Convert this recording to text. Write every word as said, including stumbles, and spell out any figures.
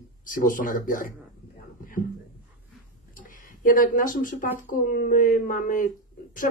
si possono arrabbiare. Jednak w naszym przypadku my mamy.